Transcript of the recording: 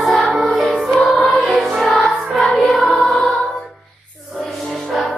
Забудем злое, час пробьет. Слышишь, как